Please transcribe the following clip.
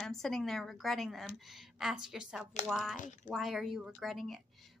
Sitting there regretting them, ask yourself why. Why are you regretting it?